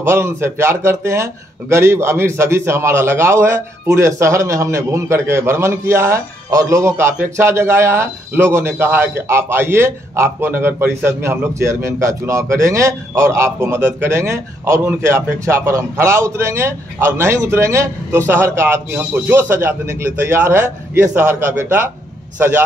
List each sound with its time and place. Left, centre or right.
0.0 s a man's voice: right